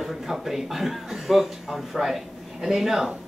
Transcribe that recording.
Different company booked on Friday. And they know.